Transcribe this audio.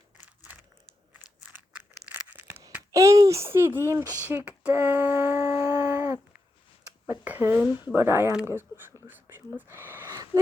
En istediğim çıktı. Bakın. Bu arada ayağım gözükmüş olursa bir şey olmaz.